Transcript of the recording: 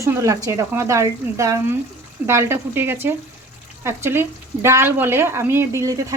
সুন্দর লাগছে। দেখো আমার ডালটা ফুটে গেছে। অ্যাকচুয়ালি ডাল বলে, আমি দিল্লিতে থাকি।